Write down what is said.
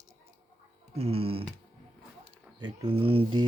একটু নুন দিয়ে।